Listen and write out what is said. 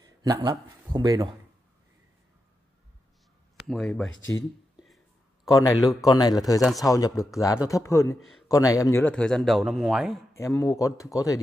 Nặng lắm, không bê nổi. 17 9. Con này là thời gian sau nhập được giá nó thấp hơn. Con này em nhớ là thời gian đầu năm ngoái em mua có thời.